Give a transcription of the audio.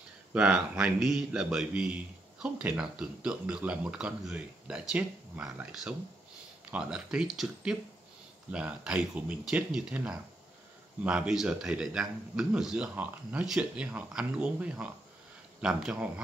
Và hoài nghi là bởi vì không thể nào tưởng tượng được là một con người đã chết mà lại sống. Họ đã thấy trực tiếp là thầy của mình chết như thế nào, mà bây giờ thầy lại đang đứng ở giữa họ, nói chuyện với họ, ăn uống với họ, làm cho họ.